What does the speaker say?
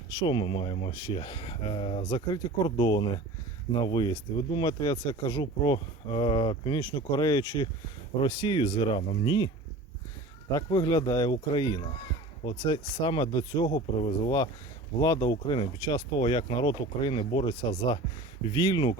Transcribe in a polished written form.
Що ми маємо ще? Закриті кордони на виїзд. Ви думаєте, я це кажу про Північну Корею чи Росію з Іраном? Ні. Так виглядає Україна. Оце саме до цього привезла влада України під час того, як народ України бореться за вільну.